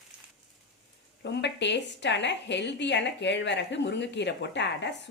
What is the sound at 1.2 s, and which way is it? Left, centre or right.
A woman's voice, left.